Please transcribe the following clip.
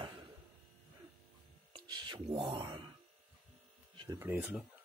It's warm. See the place look?